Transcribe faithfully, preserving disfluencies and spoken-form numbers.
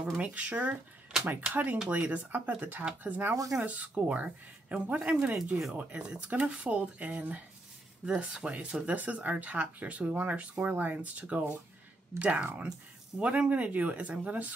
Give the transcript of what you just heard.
Make sure my cutting blade is up at the top because now we're gonna score. And what I'm gonna do is it's gonna fold in this way. So this is our top here. So we want our score lines to go down. What I'm gonna do is I'm gonna